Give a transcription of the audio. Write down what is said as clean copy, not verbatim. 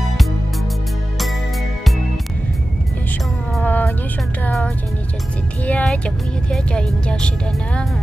Nhớ xong trâu cho nên cho chị thia cho huy thia cho in cho chị đây nè.